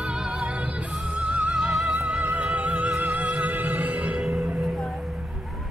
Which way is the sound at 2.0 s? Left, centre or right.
Right.